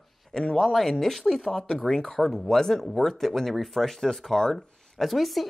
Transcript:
And while I initially thought the green card wasn't worth it when they refreshed this card, as we see